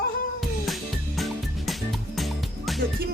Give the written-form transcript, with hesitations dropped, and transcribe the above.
อยู่ที่